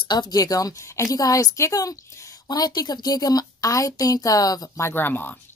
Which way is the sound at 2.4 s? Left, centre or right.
Left.